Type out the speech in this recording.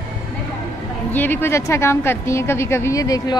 ये भी कुछ अच्छा काम करती हैं कभी कभी, ये देख लो।